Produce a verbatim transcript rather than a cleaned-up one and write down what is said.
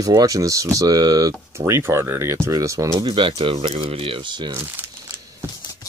For watching, this was a three-parter to get through this one. We'll be back to regular videos soon.